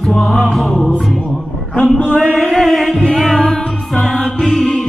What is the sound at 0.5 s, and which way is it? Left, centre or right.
Music, centre.